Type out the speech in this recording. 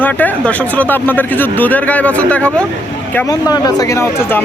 হাটে। দর্শক শ্রোতা, আপনাদের কিছু দুধের গায়ে বাছুর দেখাবো, কেমন দামে বেচা কিনা হচ্ছে।